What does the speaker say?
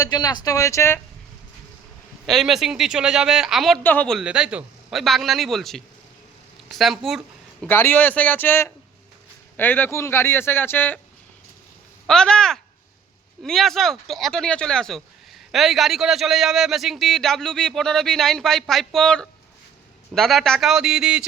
জন্য আসতে হয়েছে। এই মেশিনটি চলে যাবে আমরদহ বললে, তাই তো? ওই বাগনানি বলছি। শ্যামপুর গাড়িও এসে গেছে, এই দেখুন গাড়ি এসে গেছে। ও দাদা নিয়ে আসো তো, অটো নিয়ে চলে আসো। এই গাড়ি করে চলে যাবে মেশিনটি WB 15 B 9554। দাদা টাকাও দিয়ে দিয়েছে।